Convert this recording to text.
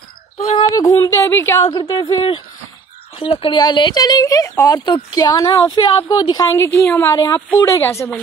तो यहाँ पे घूमते हैं अभी, क्या करते हैं, फिर लकड़ियाँ ले चलेंगे और तो क्या ना, और फिर आपको दिखाएंगे कि हमारे यहाँ पूड़े कैसे बनते।